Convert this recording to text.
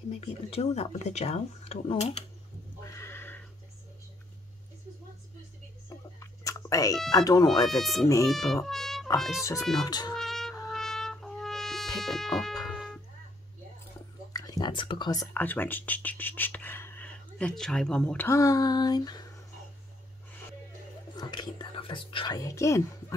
Maybe it'll do that with the gel. I don't know. Wait, I don't know if it's me, but it's just not picking up. I think that's because I just went. Let's try one more time. I'll clean that off. Let's try again.